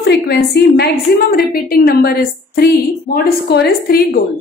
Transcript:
Frequency, maximum repeating number is 3, mod score is 3 goal.